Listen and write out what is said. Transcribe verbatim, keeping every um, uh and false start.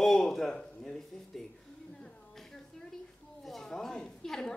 Old, uh, nearly fifty. You're not old. You're thirty-four. thirty-five. You had a